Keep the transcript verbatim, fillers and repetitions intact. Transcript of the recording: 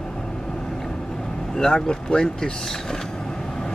Lagos Puentes.